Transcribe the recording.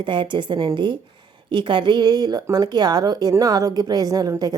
తయారు చేశానండి. ఈ కర్రీలో మనకి ఎన్నో ఆరోగ్య ప్రయోజనాలు ఉంటాయి.